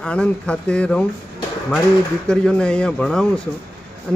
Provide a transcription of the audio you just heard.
આણંદ ખાતે રહું, મારી દીકરીઓને અહીંયા ભણાવું છું.